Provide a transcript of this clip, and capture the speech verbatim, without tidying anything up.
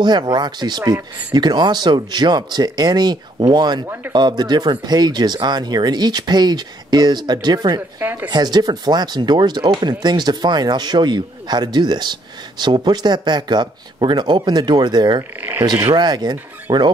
We'll have Roxy speak. You can also jump to any one of the different pages on here, and each page is a different, has different flaps and doors to open and things to find, and I'll show you how to do this. So we'll push that back up. We're gonna open the door there. There's a dragon. We're gonna open